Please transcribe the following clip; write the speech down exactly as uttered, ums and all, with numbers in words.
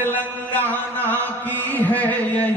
तेलंगाना की है यही।